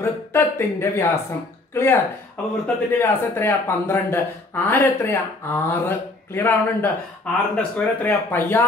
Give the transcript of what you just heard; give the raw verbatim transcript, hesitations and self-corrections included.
വൃത്തത്തിന്റെ വ്യാസം. ക്ലിയർ? അപ്പൊ വൃത്തത്തിന്റെ വ്യാസം എത്രയാ? പന്ത്രണ്ട്. ആരെത്രയാ? ആറ്. ക്ലിയർ ആവണുണ്ട്? ആറിന്റെ സ്ക്വയർ എത്രയാ? Pi.